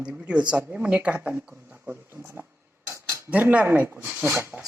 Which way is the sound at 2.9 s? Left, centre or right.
Right.